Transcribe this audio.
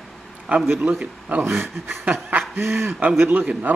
I'm good looking. I'm good looking. I